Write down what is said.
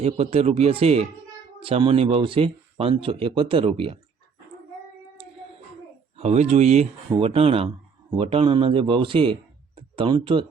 71 રૂપિયા છે. સામાન્ય ભાવ છે 571 રૂપિયા. હવે જોઈએ વટાણા. વટાણાના જે ભાવ છે 300.